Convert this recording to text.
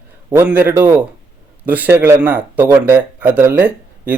ಒಂದೆರಡು ದೃಶ್ಯಗಳನ್ನು ತಗೊಂಡೆ. ಅದರಲ್ಲಿ.